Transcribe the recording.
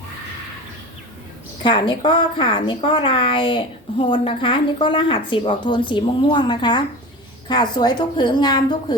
ค่ะนี่ก็ลายโฮนนะคะ นี่ก็รหัส10ออกโทนสีม่วงๆนะคะ ค่ะสวยทุกผืนงามทุกผืน